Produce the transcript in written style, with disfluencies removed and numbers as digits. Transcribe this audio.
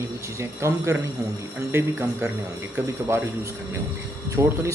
हुई चीज़ें कम करनी होंगी, अंडे भी कम करने होंगे, कभी कभार यूज़ करने होंगे, छोड़ तो नहीं।